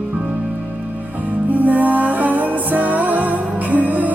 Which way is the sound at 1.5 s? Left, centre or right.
Right.